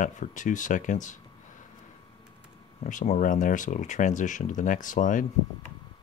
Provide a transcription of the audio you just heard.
For 2 seconds, or somewhere around there, so it'll transition to the next slide.